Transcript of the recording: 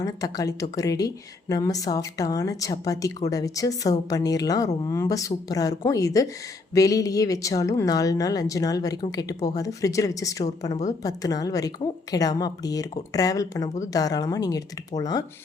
தக்காளி தொக்கு ரெடி. நம்ம சாஃப்டான சப்பாத்தி கூட வச்சு சர்வ் பண்ணிடலாம். ரொம்ப சூப்பராக இருக்கும். இது வெளியிலேயே வச்சாலும் 4 நாள் 5 நாள் வரைக்கும் கெட்டு போகாது. ஃப்ரிட்ஜில் வச்சு ஸ்டோர் பண்ணும்போது 10 நாள் வரைக்கும் கெடாமல் அப்படியே இருக்கும். ட்ராவல் பண்ணும்போது தாராளமாக நீங்கள் எடுத்துகிட்டு போகலாம்.